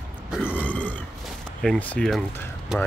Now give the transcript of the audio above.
Ancient.